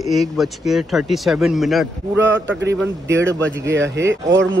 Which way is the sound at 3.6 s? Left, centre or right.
Right.